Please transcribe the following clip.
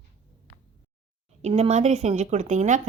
இந்த மாதிரி செஞ்சு கொடுத்தீங்கன்னா